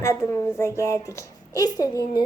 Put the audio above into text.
Adımımıza geldik. İstediğiniz.